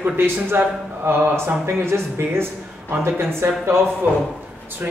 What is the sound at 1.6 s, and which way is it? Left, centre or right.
Speech, right.